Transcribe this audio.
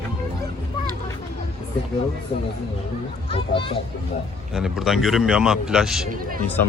İstekler olursa yazın yazın o parça hakkında. Yani buradan görünmüyor ama plaj insan.